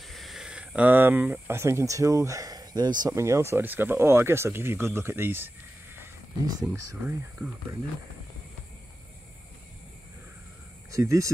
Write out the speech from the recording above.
I think until there's something else I discover. Oh, I guess I'll give you a good look at these things. Sorry, go on, Brendan. See, this